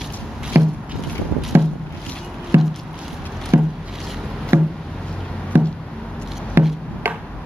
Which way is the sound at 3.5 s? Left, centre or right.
Right.